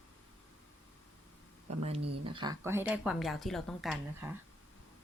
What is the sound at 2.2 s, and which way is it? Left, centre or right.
A woman's voice, centre.